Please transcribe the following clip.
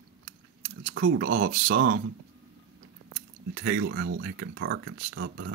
It's cooled off some. Taylor and Lincoln Park and stuff, but